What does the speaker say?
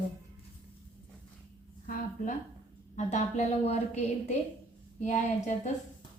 हा आपला आता आपल्याला वर्क येईल ते या याच्यातच.